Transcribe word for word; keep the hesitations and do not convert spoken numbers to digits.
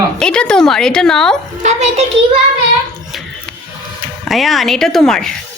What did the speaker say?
এটা তোমার, এটা নাও। তবে এটা কিভাবে? আয়ান, এটা তোমার।